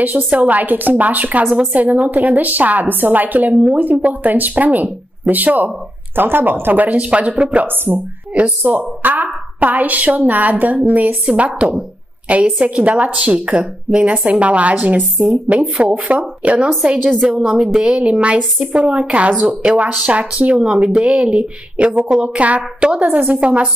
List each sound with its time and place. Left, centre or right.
0.0 s a woman's voice: right
7.6 s a woman's voice: right
20.5 s speech: centre